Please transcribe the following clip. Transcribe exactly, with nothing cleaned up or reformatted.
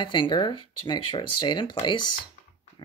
My finger to make sure it stayed in place.